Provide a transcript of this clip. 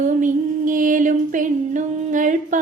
ഇങ്ങേലും പെണ്ണുങ്ങൾ.